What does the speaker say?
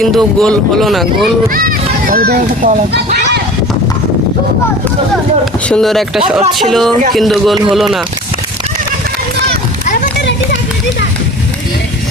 কিন্তু গোল হলো না। গোল সুন্দর একটা শট ছিল, কিন্তু গোল হলো না।